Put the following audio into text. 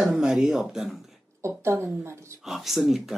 말이 없다는 거예요. 없다는 말이죠. 없으니까.